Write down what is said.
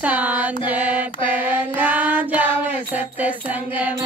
सांझ पहला जावे सत्संग।